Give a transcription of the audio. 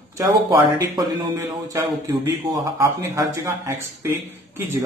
चाहे वो quadratic polynomial हो, चाहे वो क्यूबिक हो, आपने हर जगह x पे की जगह।